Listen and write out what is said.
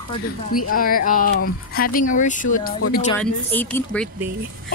We are having our shoot for John's 18th birthday.